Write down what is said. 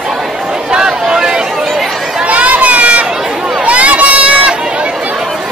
Good job, boys.